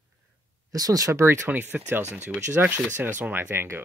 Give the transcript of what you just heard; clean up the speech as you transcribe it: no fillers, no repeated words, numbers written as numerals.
This one's February 25th, 2002, which is actually the same as one of my Van Goghs.